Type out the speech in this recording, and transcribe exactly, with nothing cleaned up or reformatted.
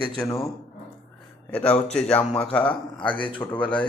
চেনো, এটা হচ্ছে জাম মাখা। আগে ছোটবেলায়।